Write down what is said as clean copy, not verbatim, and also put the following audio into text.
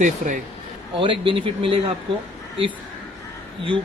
Safe रहे। और एक बेनिफिट मिलेगा आपको, if you.